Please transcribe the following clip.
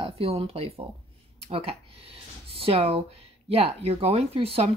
Feeling playful. Okay. So, yeah, you're going through some